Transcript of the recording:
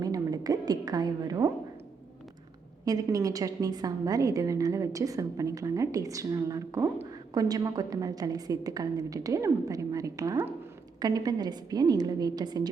நம்மளுக்கு திக்காய் வரும். இதுக்கு நீங்கள் சட்னி, சாம்பார் எது வேணாலும் வச்சு சர்வ் பண்ணிக்கலாங்க. டேஸ்ட்டு நல்லாயிருக்கும். கொஞ்சமாக கொத்தமல்லி தழை சேர்த்து கலந்து விட்டுட்டு நம்ம பரிமாறிக்கலாம். கண்டிப்பாக இந்த ரெசிபியை நீங்களும் வீட்டில் செஞ்சு.